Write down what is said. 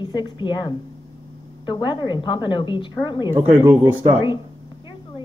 6 p.m. The weather in Pompano Beach currently is Okay, Google, stop. Here's the